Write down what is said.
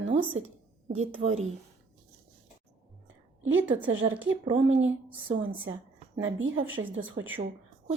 Носить дітворі. Літо – це жаркі промені сонця, набігавшись досхочу.